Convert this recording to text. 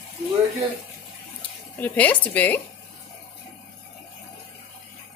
You working? It appears to be.